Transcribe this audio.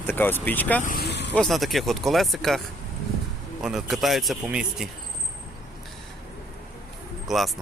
Така ось пічка. Ось на таких от колесиках. Вони от катаються по місті. Класно.